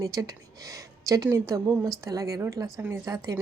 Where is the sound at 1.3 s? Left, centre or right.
Right.